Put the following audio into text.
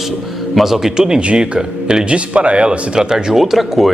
Mas ao que tudo indica, ele disse para ela se tratar de outra coisa.